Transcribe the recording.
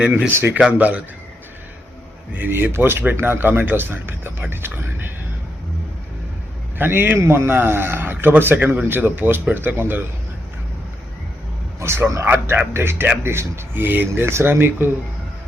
నేను మీ శ్రీకాంత్ భారత్. నేను ఏ పోస్ట్ పెట్టినా కామెంట్లు వస్తున్నాను, పెద్ద పట్టించుకోనండి. కానీ మొన్న అక్టోబర్ 2 గురించి ఏదో పోస్ట్ పెడితే కొందరు ముసలి ఆ ట్యాప్ చేసి ట్యాప్ చేసి, ఏం తెలుసురా మీకు?